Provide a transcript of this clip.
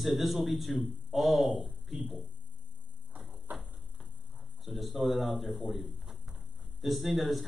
Said this will be to all people. So just throw that out there for you. This thing that is